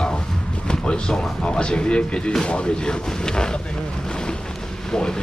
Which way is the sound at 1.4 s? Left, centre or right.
Left.